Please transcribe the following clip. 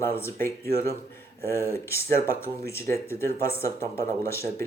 Bekliyorum. Kişisel bakımım ücretlidir. WhatsApp'tan bana ulaşabilirsiniz.